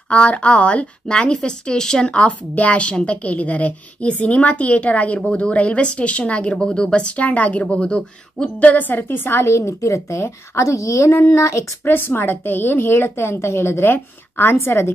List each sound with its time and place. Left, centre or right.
0.1 s a woman's voice: centre; by 9.4 s left
9.4 s a woman's voice: left
11.8 s a woman's voice: left